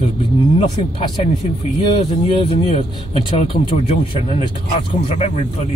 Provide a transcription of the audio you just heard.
There's been nothing past anything for years and years and years until I come to a junction and there's cars come from every bloody